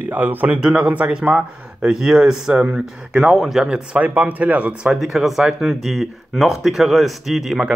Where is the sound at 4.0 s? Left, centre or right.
Right.